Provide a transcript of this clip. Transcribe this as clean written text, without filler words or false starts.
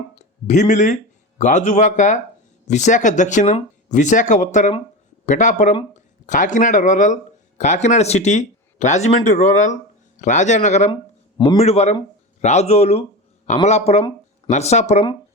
Bheemili, Gajuwaka, Visakha దక్షిణం, విశాఖ ఉత్తరం, Pithapuram, Kakinada rural, Kakinada city, Rajahmundry rural, Rajanagaram, Mummidivaram, Razole, Amalapuram, Narsapuram,